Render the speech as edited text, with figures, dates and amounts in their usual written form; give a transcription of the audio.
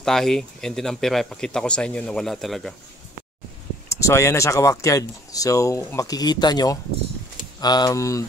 Tahi, and then ampere, pakita ko sa inyo na wala talaga. So ayan na siya, kabakyard. So makikita nyo,